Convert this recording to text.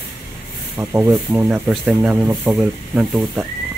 Papa-whelp muna. First time namin magpa-whelp ng tuta.